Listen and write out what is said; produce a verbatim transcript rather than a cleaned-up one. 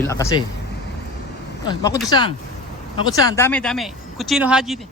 Kasi. Ay, Makoto-san. Makoto-san, dami, dami. Kuchino Haji.